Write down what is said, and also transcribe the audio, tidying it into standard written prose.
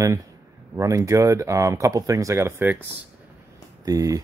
Running good. A couple things I got to fix. The